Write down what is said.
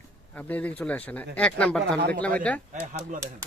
আপনি এদিকে চলে আসেন। এক নাম্বার তাহলে দেখলাম এটা। এই হাড়গুলো দেখেন।